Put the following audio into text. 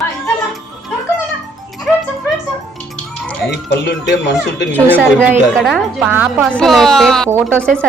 పళ్ళుంటే మనసుంటే నిన్నే చూసారుగా ఇక్కడ పాప అసలు అయితే ఫొటోసే.